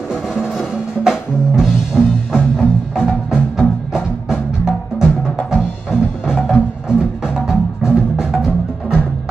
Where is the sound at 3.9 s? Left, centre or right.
Centre.